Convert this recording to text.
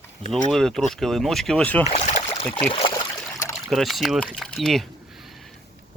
Зловили трошки линочків ось таких красивих і.